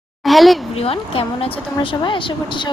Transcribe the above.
Hello everyone, কেমন আছো তোমরা সবাই? আশা করছি।